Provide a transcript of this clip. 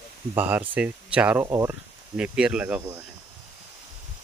बाहर से चारों or Napier लगा हुआ है।